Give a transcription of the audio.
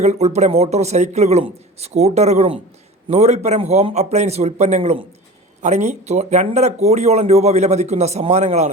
ഉൾപ്പെടെ മോട്ടോർ സൈക്കിളുകളും സ്കൂട്ടറുകളും 100-ൽ പരം home appliance ഉൽപ്പന്നങ്ങളും അടങ്ങി 2.5 കോടിയോളം രൂപ വിലമതിക്കുന്ന സമ്മാനങ്ങളാണ്.